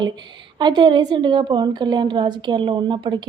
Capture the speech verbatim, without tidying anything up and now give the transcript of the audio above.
అయితే రీసెంట్గా పవన్ కళ్యాణ్ రాజకీయాల్లో ఉన్నప్పటికీ.